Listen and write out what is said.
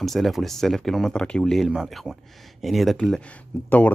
5000 ولا 6000 كيلومتر كيولي الماء الاخوان. يعني هذاك الدور.